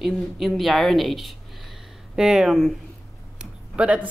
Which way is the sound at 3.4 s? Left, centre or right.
Centre.